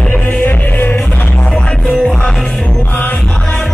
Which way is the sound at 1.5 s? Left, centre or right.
Centre.